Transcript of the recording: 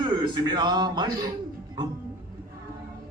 ซิเมอาไหม